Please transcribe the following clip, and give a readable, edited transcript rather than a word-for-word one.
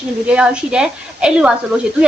လူတယောက်ရှိတယ်အဲ့လူကဆိုလို့ရှိရင်သူ့ရဲ့